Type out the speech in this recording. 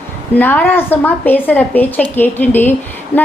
நாராசமாக பேசுகிற பேச்சை கேட்டுண்டு நான்.